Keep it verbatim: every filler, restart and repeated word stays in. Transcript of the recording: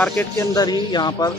Market के अंदर ही यहाँ पर।